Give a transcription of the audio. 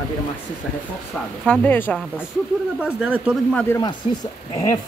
Madeira maciça reforçada. Cadê, Jarbas? A estrutura da base dela é toda de madeira maciça.